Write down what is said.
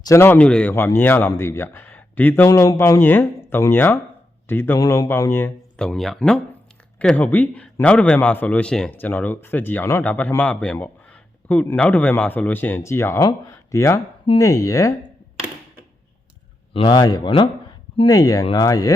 ကျွန်တော်အမျိုးတွေဟိုမြင်ရလားမသိဘူးဗျ။ဒီ၃လုံးပေါင်းရင်3ညဒီ၃လုံးပေါင်းရင်3ညနော်ကဲဟုတ်ပြီ။နောက်တစ်ပင်မှာဆိုလို့ရှိရင်ကျွန်တော်တို့ဆက်ကြည့်အောင်နော်ဒါပထမအပင်ပေါ့။အခုနောက်တစ်ပင်မှာဆိုလို့ရှိရင်ကြည့်ရအောင်ဒီက2ရယ်5ရယ်ပေါ့နော်2ရယ်5ရယ်။